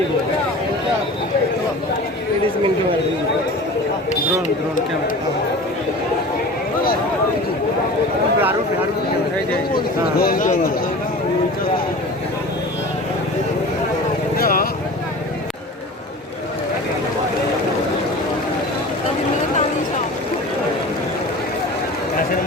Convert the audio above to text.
It is main camera. Drone camera. Drone camera.